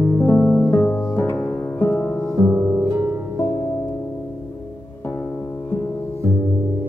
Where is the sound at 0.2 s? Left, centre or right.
Left.